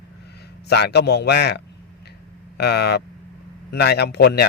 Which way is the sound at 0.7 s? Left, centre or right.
Left.